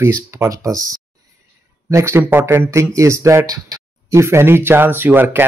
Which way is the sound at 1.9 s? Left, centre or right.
Right.